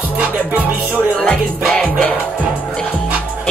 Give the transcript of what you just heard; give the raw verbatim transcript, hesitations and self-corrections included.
Stick that bitch be shooting like it's Baghdad.